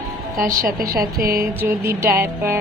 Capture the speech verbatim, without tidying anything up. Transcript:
তার সাথে সাথে যদি ডায়পার।